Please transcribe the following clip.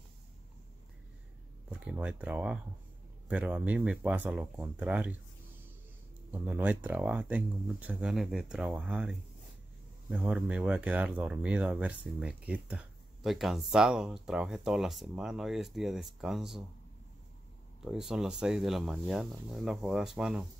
Porque no hay trabajo. Pero a mí me pasa lo contrario. Cuando no hay trabajo, tengo muchas ganas de trabajar y mejor me voy a quedar dormido a ver si me quita. Estoy cansado, trabajé toda la semana, hoy es día de descanso. Hoy son las 6 de la mañana, no jodas, mano.